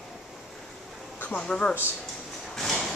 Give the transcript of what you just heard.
Come on, reverse.